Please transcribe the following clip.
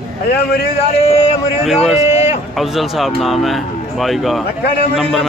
Viewers, Afzal साहब नाम है भाई का, नंबर।